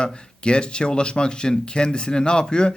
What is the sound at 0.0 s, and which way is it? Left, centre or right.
Speech, left.